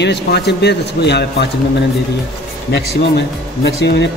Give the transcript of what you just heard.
BMS 5 ampere, तो यहाँ पे 5 एम्पियर मैंने दे दिया। मैक्सिमम है, मैक्सिमम मैंने।